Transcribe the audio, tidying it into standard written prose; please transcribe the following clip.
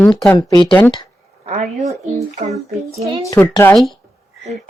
Incompetent Are you incompetent to try? To